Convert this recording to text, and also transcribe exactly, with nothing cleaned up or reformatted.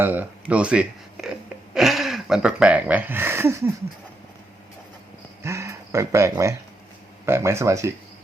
อ ดูสิ มันแปลกๆไหม แปลกๆไหม แปลกไหมสมาชิก